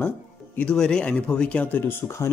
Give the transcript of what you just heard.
ഇതുവരെ അനുഭവിക്കാത്തൊരു സുഖാനുഭൂതി.